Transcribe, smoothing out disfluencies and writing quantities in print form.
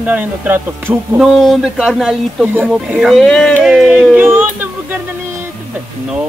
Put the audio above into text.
Andar haciendo tratos chucos. No, hombre, carnalito, ¿cómo crees? ¿Qué onda, pues, carnalito? No.